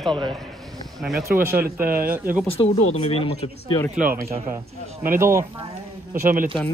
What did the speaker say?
Aldrig. Nej, men jag tror jag kör lite, jag går på stordåd om vi vinner mot typ Björklöven kanske. Men idag så kör vi lite.